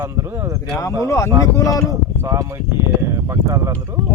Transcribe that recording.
అందరూ గ్రామంలో అన్ని కులాలు. స్వామికి భక్తాదులందరూ.